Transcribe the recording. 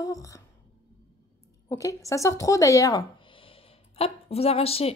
Ok, ça sort trop d'ailleurs. Hop, vous arrachez.